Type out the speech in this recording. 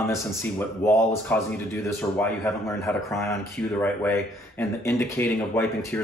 On this and see what wall is causing you to do this or why you haven't learned how to cry on cue the right way, and the indicating of wiping tears.